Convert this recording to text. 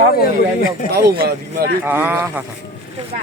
ကားပုံကဒီမှာလေး အာဟာ။